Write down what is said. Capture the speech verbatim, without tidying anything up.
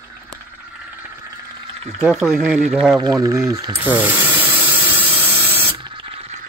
It's definitely handy to have one of these for sure.